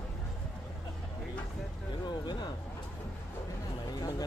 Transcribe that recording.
Pero okay na. May mga